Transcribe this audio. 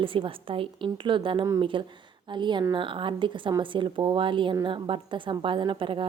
కలిసి వస్తాయి. ఇంట్లో ధనం మిగలాలి అన్నా, ఆర్థిక సమస్యలు పోవాలి అన్నా, భర్త సంపాదన పెరగాలి.